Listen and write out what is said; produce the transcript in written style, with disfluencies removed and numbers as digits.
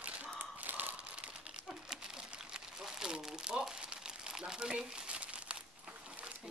Uh-oh. Oh, not for me.